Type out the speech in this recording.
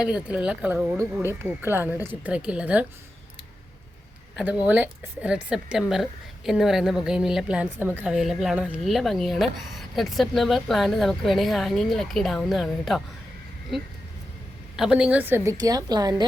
വിധത്തിലുള്ള കളറോട് കൂടിയ പൂക്കളാണ് കേട്ടോ ചിത്രയ്ക്കുള്ളത്. അതുപോലെ റെഡ് സെപ്റ്റംബർ എന്ന് പറയുന്ന ബൊഗൈൻവില്ല പ്ലാന്റ്സ് നമുക്ക് അവൈലബിൾ ആണ്. നല്ല ഭംഗിയാണ്. Red September plant നമുക്ക് വേണമെങ്കിൽ ഹാങ്ങിങ്ങിലൊക്കെ ഇടാവുന്നതാണ് കേട്ടോ. അപ്പോൾ നിങ്ങൾ ശ്രദ്ധിക്കുക, പ്ലാന്റ്.